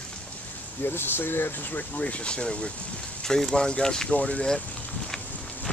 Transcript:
Yeah, this is St. Andrews Recreation Center where Trayvon got started at.